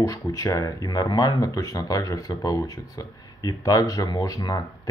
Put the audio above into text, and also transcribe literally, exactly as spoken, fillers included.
Кружку чая, и нормально точно так же все получится. И также можно.